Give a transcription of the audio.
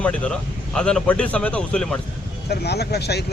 ಮಾಡಿದಾರೋ ಅದನ್ನು ಬಡ್ಡಿ ಸಮೇತ ವಸೂಲಿ ಮಾಡಿಸ್ತೀವಿ. ಸರ್, 4 ಲಕ್ಷ 5.